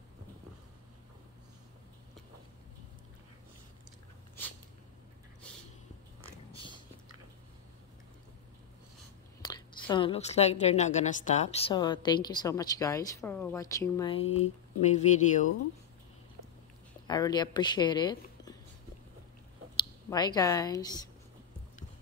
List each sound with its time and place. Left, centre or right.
6.5 s biting: centre
9.4 s a woman's voice: centre
17.1 s a woman's voice: centre
19.8 s a woman's voice: centre